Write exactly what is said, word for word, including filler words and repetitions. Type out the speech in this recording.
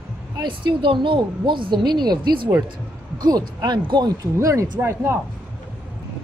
I still don't know what's the meaning of this word. Good, I'm going to learn it right now.